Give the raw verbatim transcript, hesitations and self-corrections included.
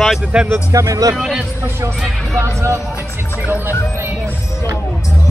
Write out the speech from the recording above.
Right, attendants come in, look. Push your safety bars up, exit to your left, please.